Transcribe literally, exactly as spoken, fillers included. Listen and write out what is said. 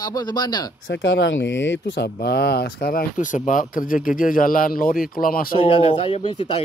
Apa sebabnya? Sekarang ni itu sabar. Sekarang tu sebab kerja-kerja jalan, lori keluar masuk. Saya, saya mesti tarik.